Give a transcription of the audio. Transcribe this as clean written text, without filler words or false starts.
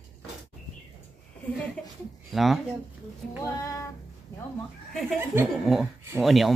Los? Ua niam.